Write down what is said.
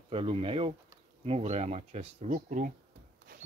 Lumea. Eu nu vroiam acest lucru.